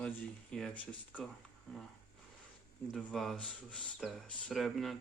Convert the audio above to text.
Chodzi, je wszystko. No. Dwa te srebrne.